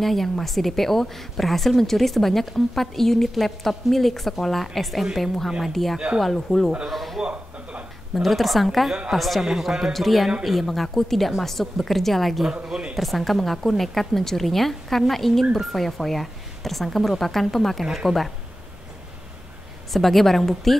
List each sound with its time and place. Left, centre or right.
0.0 s a woman's voice: centre
7.2 s a sound: right
8.1 s a woman's voice: centre
9.4 s speech: centre
9.9 s a woman's voice: centre
19.9 s a woman's voice: centre